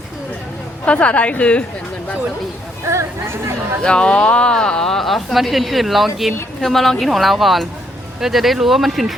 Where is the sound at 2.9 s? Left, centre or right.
Right.